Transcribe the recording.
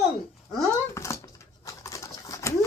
어?